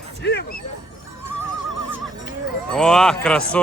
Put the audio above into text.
О, красу.